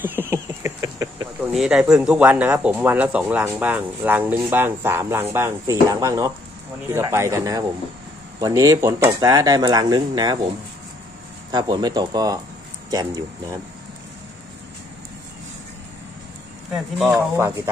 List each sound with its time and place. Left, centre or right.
0.0 s a sound: centre
1.5 s speech: centre
11.5 s speech: centre
17.1 s speech: centre